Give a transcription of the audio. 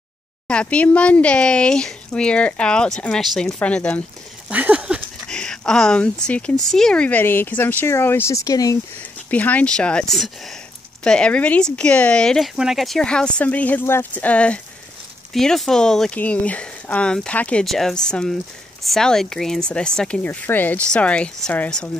Happy Monday. We are out. I'm actually in front of them. So you can see everybody, because I'm sure you're always just getting behind shots. But everybody's good. When I got to your house, somebody had left a beautiful looking package of some salad greens that I stuck in your fridge. Sorry, I was holding.